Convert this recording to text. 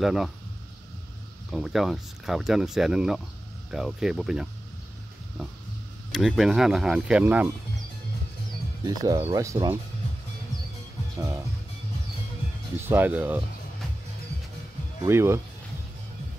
ແລ້ວເນາະ ຂອງພະເຈົ້າ ຂ້າພະເຈົ້າ 100,000 ເນາະ ກໍໂອເຄ ບໍ່ເປັນຫຍັງເນາະ. ນີ້ເປັນຮ້ານອາຫານແຄມນ້ຳ. This is a restaurant beside the river.